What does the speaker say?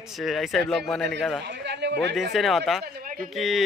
ऐसा ही ब्लॉग बनाने का था, बहुत दिन से नहीं होता क्योंकि।